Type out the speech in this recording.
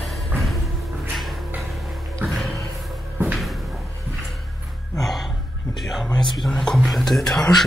Ja, und hier haben wir jetzt wieder eine komplette Etage.